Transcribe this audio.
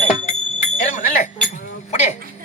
திரும்ப நல்ல முடி.